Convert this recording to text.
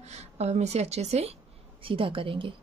अब हम इसे अच्छे से सीधा करेंगे।